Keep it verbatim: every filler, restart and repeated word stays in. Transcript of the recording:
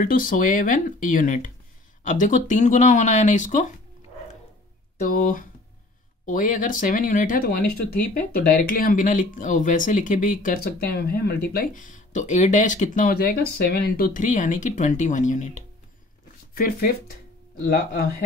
To seven unit. अब देखो तीन गुना होना है ना इसको, तो ओ ए अगर सेवन यूनिट है तो one is to three पे, तो डायरेक्टली हम बिना लिख वैसे लिखे भी कर सकते हैं मल्टीप्लाई। तो ए डैश कितना हो जाएगा seven into three यानी कि twenty one unit. फिर फिफ्थ है।